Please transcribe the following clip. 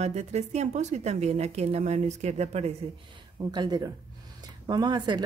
Más de tres tiempos, y también aquí en la mano izquierda aparece un calderón. Vamos a hacer.